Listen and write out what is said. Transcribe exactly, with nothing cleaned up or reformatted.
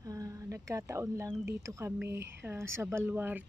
Uh, nagkataon lang dito kami uh, sa Baluarte.